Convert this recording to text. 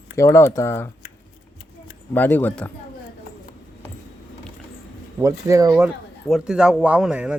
केवढा होता? बारीक होता. वरती जाऊ वाव नाही ना.